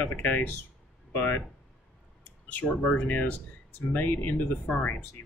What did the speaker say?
The case, but the short version is it's made into the frame, so you